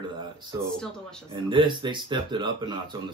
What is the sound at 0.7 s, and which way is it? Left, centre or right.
Speech, centre.